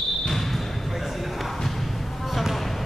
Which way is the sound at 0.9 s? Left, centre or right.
Centre.